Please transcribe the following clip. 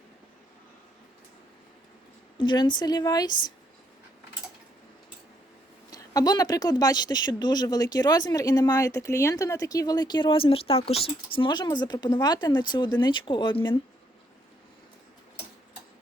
Джинси Levi's. Або, наприклад, бачите, що дуже великий розмір і не маєте клієнта на такий великий розмір, також зможемо запропонувати на цю одиничку обмін.